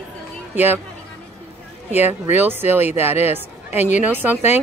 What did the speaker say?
Yep. Yeah, real silly that is. And you know something?